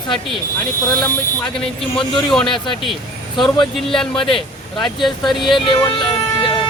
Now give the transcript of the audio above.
साठी आणि प्रलंबित मागण्यांची मंजुरी होण्यासाठी सर्व जिल्ह्यांमध्ये राज्यस्तरीय लेवल.